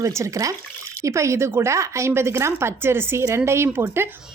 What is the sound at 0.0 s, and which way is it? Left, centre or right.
A woman's voice, right.